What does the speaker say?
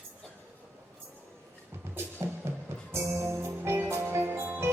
(no speech)